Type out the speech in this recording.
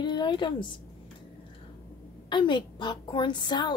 Items. I make popcorn salad.